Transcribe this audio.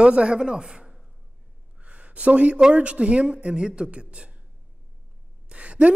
I have enough." So he urged him, and he took it. Then